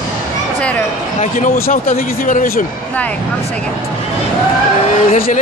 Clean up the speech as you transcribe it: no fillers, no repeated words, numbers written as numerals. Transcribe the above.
Hvað segirðu? Ekki nógu sáttar þykist ég vera viss um. Nei, alls ekki. Þessi.